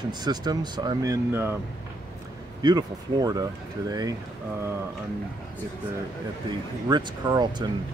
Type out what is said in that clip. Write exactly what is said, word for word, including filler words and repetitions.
Systems. I'm in uh, beautiful Florida today. Uh, I'm at the at the Ritz-Carlton.